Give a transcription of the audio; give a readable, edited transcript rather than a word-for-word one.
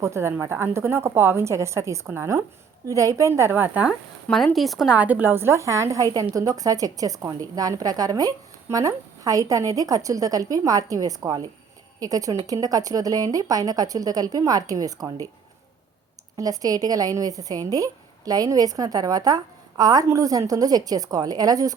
పోతుంది అనమాట. అందుకని ఒక పావు ఇంచ్ ఎక్స్ట్రా తీసుకున్నాను. ఇది అయిపోయిన తర్వాత మనం తీసుకున్న ఆది బ్లౌజ్లో హ్యాండ్ హైట్ ఎంత ఉందో ఒకసారి చెక్ చేసుకోండి. దాని ప్రకారమే మనం హైట్ అనేది ఖర్చులతో కలిపి మార్కింగ్ వేసుకోవాలి. ఇక్కడ చూడండి, కింద ఖర్చులు వదిలేయండి, పైన ఖర్చులతో కలిపి మార్కింగ్ వేసుకోండి. ఇలా స్ట్రైట్గా లైన్ వేసేసేయండి. లైన్ వేసుకున్న తర్వాత ఆర్మ్ లూజ్ ఎంత ఉందో చెక్ చేసుకోవాలి. ఎలా?